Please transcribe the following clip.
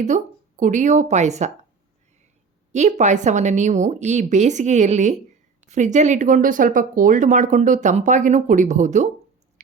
ಇದು ಕುಡಿಯೋ ಪಾಯಸ. ಈ ಪಾಯಸವನ್ನು ನೀವು ಈ ಬೇಸಿಗೆಯಲ್ಲಿ ಫ್ರಿಜ್ಜಲ್ಲಿ ಇಟ್ಕೊಂಡು ಸ್ವಲ್ಪ ಕೋಲ್ಡ್ ಮಾಡಿಕೊಂಡು ತಂಪಾಗಿಯೂ ಕುಡಿಬಹುದು.